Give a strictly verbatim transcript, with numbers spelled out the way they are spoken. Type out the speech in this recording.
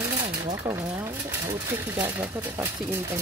I'm gonna walk around. I will pick you guys back up if I see anything.